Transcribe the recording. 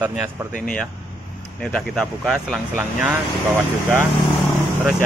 Motornya seperti ini ya. Ini udah kita buka selang-selangnya di bawah juga. Terus.